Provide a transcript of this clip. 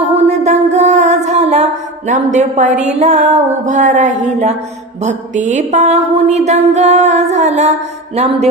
पाहून दंग झाला, नामदेव पायरीला उभा राहिला. भक्ती पाहून दंग झाला, नामदेव.